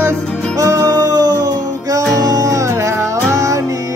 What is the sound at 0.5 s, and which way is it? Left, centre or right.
Music, right.